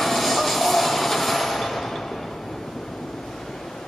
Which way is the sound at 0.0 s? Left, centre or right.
Centre.